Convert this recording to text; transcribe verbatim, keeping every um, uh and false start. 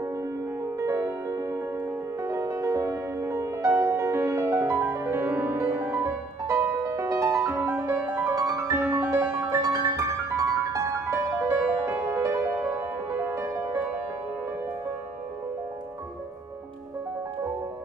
(no speech)